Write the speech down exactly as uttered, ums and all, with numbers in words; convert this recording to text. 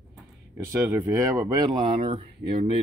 It says if you have a bed liner, you need